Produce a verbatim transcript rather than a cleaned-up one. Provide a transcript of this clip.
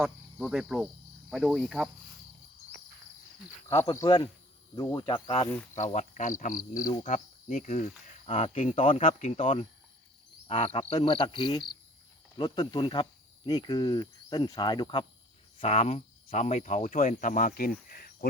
ดูไปปลูกไปดูอีกครับ ครับเพื่อนๆดูจากการประวัติการทำดูดูครับ นี่คืออ่ากิ่งตอนครับกิ่งตอน อ่ากับต้นเมื่อตะกี้ ลดต้นทุนครับ นี่คือต้นสายดูครับ สามสามใบเถาช่วยทำมากินคน